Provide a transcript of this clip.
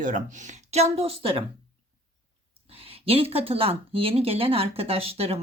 Can dostlarım, yeni katılan, yeni gelen arkadaşlarım.